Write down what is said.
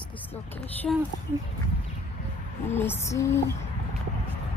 This location. Let me see.